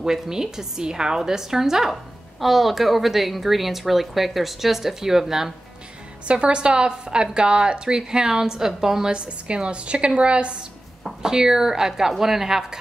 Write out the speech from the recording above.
With me to see how this turns out. I'll go over the ingredients really quick. There's just a few of them. So first off, I've got 3 pounds of boneless, skinless chicken breast. Here, I've got 1.5